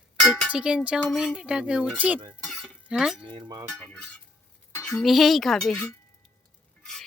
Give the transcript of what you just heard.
Egg chicken chowmein, এটা কি উচিত? হ্যাঁ, মেয়ের মা খাবে। মেয়েই খাবে।